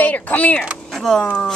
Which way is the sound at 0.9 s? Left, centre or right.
Centre.